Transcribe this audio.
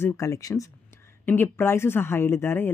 Collections. ನಿಮಗೆ price ಸಹ ಹೇಳಿದ್ದಾರೆ.